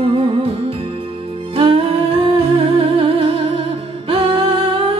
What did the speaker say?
ああ。